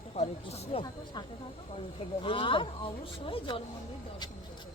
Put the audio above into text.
হরে কৃষ্ণ। থাকো, সাথে থাকো। আর অবশ্যই জল মন্দির দর্শন করতে।